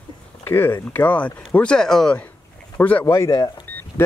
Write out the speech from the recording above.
Good God. Where's that weight at?